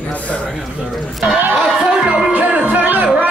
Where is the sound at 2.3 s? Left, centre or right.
Right.